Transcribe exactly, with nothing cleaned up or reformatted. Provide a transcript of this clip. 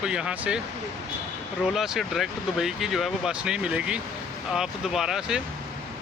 तो यहाँ से रोला से डायरेक्ट दुबई की जो है वो बस नहीं मिलेगी। आप दोबारा से।